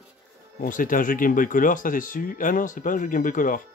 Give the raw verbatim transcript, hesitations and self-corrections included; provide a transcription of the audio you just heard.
Bon, c'était un jeu Game Boy Color, ça c'est sûr. Ah non, c'est pas un jeu Game Boy Color.